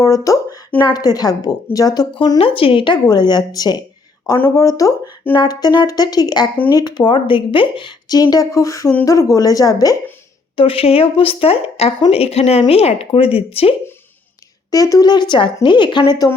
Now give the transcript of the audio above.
অনবরত নাড়তে থাকবো যতক্ষণ না চিনিটা গলে যাচ্ছে। অনবরত নাড়তে নাড়তে ঠিক 1 মিনিট পর দেখবে চিনিটা খুব সুন্দর গলে যাবে। তো সেই অবস্থায় এখন এখানে আমি অ্যাড করে দিচ্ছি তেঁতুলের চাটনি। এখানে।